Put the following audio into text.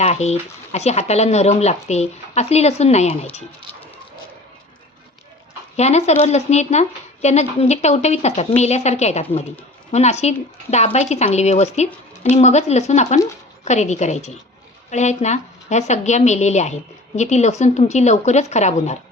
आहेत, अशी हाताला नरम लागते, असली लसूण नाही आणायची. ह्या ना सर्व लसणी आहेत ना, त्यांना म्हणजे टवटवीत नसतात, मेल्यासारखे आहेत आतमध्ये. म्हणून अशी दाबायची चांगली व्यवस्थित आणि मगच लसूण आपण खरेदी करायची. कळ्या आहेत ना, ह्या सगळ्या मेलेल्या आहेत, म्हणजे ती लसूण तुमची लवकरच खराब होणार.